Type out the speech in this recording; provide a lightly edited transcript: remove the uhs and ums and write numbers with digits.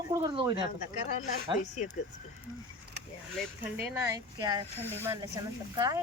कुठं करतो वहिनी आता? आता करावं लागतंय शेकच. लय थंडी ना, इतक्या थंडी मारल्याच्या नंतर काय.